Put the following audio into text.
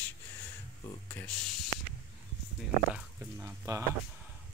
Oh guys, ini entah kenapa.